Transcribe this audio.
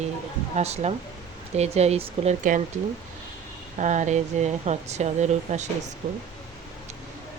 আসলাম। এই যে স্কুলের ক্যান্টিন, আর এই যে হচ্ছে ওদের ওই পাশে স্কুল।